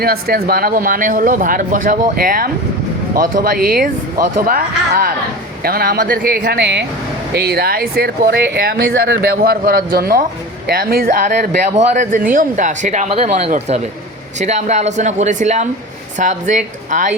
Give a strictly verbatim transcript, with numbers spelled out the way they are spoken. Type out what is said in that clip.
Tense বানাবো মানে হলো ভার্ব বসাবো এম অথবা ইজ অথবা আর। এখন আমাদেরকে এখানে এই রাইসের পরে অ্যাম, ইজ, আরের ব্যবহার করার জন্য অ্যাম, is, আরের ব্যবহারের যে নিয়মটা, সেটা আমাদের মনে করতে হবে। সেটা আমরা আলোচনা করেছিলাম। Subject I.